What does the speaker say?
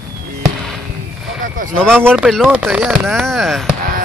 Y poca cosa. No va a jugar pelota ya, nada.